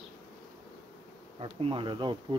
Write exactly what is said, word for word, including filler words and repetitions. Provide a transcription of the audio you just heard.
Acum le dau tur.